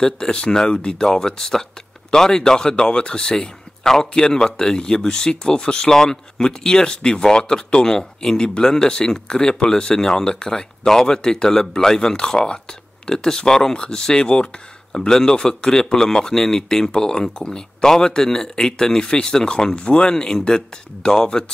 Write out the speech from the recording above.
Dit is nou die Dawidstad. Daardie dag het Dawid gesê: Elkeen wat 'n Jebusiet wil verslaan, moet eers die watertonnel en die blindes en krepeles in die hande kry. Dawid het hulle blywend gehad. Dit is waarom gesê word, 'n blinde of 'n krepele mag nie in die tempel inkom nie. Dawid het in die vesting gaan woon en dit Dawid.